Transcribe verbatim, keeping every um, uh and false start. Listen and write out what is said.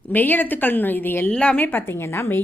மெய்யெழுத்துக்கள் இது எல்லாமே பார்த்தீங்கன்னா மெய்.